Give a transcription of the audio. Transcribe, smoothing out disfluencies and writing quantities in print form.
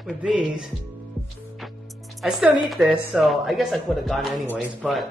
With these, I still need this, so I guess I could have gone anyways, but.